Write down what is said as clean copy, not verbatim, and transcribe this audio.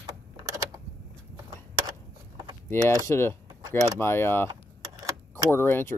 Yeah, I should have grabbed my 1/4 inch or